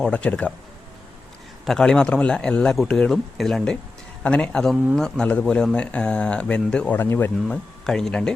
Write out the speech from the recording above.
ഉടച്ചെടുക്കാം. തക്കാളി മാത്രമല്ല, എല്ലാ കൂട്ടുകളും ഇതിലുണ്ട്. അങ്ങനെ അതൊന്ന് നല്ലതുപോലെ ഒന്ന് വെന്ത് ഉടഞ്ഞു വരുന്ന കഴിഞ്ഞിട്ടുണ്ട്.